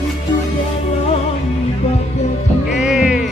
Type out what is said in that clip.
Oke.